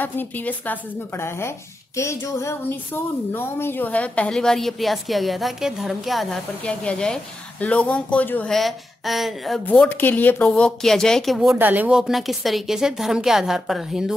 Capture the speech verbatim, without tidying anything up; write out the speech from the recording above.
अपनी previous classes में पढ़ा है कि जो है उन्नीस सौ नौ में जो है पहली बार ये प्रयास किया गया था कि धर्म के आधार पर क्या किया जाए, लोगों को जो है वोट के लिए प्रोवोक किया जाए कि वोट डालें वो अपना किस तरीके से धर्म के आधार पर, हिंदू।